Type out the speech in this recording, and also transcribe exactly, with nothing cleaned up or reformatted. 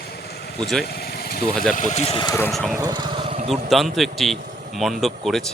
পুজোয় দু হাজার পঁচিশ উত্তরণ সংঘ দুর্দান্ত একটি মণ্ডপ করেছে।